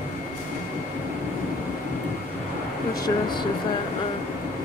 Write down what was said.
10:13。